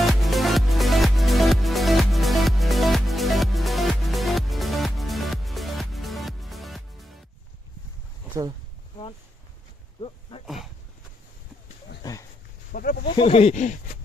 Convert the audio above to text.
चलो। One, two, three. पकड़ो, पकड़ो, पकड़ो।